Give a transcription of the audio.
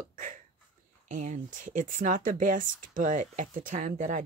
And it's not the best, but at the time that I